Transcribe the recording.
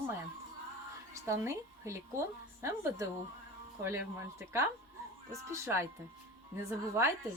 Момент. Штани Хелікон МБДУ. Колір мультикам. Поспішайте. Не забувайте.